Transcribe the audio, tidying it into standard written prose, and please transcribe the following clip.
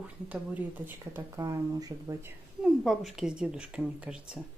Кухня табуреточка такая, может быть. Ну, бабушки с дедушкой, мне кажется.